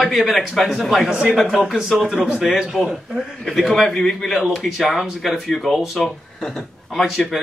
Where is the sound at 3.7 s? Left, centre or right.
Centre.